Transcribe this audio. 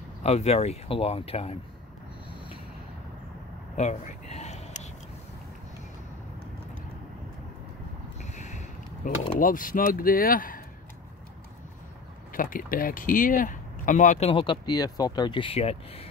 A very long time. All right. A little love snug there. Tuck it back here. I'm not going to hook up the air filter just yet.